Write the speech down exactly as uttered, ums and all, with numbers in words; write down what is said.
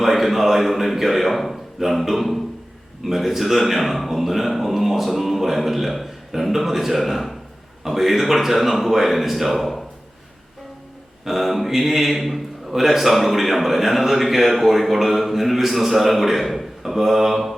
വായിക്കുന്ന ആളായതുകൊണ്ട് എനിക്കറിയാം, രണ്ടും മികച്ചത് തന്നെയാണ്. ഒന്നിന് ഒന്ന് മോശമെന്നൊന്നും പറയാൻ പറ്റില്ല, രണ്ടും മികച്ചത് തന്നെയാണ്. അപ്പോൾ ഏത് പഠിച്ചാലും നമുക്ക് വയലിനിസ്റ്റ് ആവാം. ആം, ഇനി ഒരു എക്സാമ്പിൾ കൂടി ഞാൻ പറയാം. ഞാനത് ഒരിക്കൽ കോഴിക്കോട്, ഞാനൊരു ബിസിനസ്സുകാരൻ കൂടിയാണ്. അപ്പോൾ.